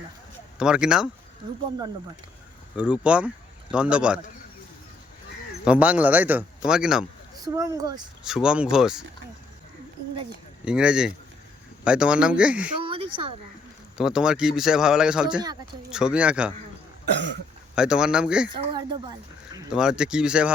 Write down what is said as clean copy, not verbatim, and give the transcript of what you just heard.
তোমার কি নাম? রূপম দণ্ডপাত। রূপম দণ্ডপাত। তোমার বাংলা, তাই তো? তোমার কি নাম? শুভম ঘোষ। শুভম ঘোষ। ইংরাজি। ইংরেজি। ভাই, তোমার নাম কি? সৌমদীপ সাঁতরা। তোমার কি বিষয়ে ভালো লাগে সবচেয়ে? ছবি আঁকা। ভাই, তোমার নাম কি? সৌহার্দ্য পাল। তোমার হচ্ছে কি বিষয়ে ভালো?